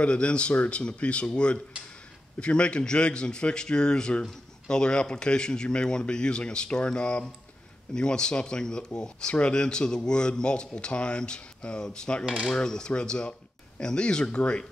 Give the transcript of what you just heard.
Threaded inserts in a piece of wood. If you're making jigs and fixtures or other applications, you may want to be using a star knob, and you want something that will thread into the wood multiple times. It's not going to wear the threads out. And these are great.